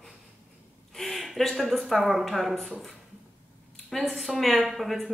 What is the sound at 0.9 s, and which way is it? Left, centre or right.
A woman's voice, centre.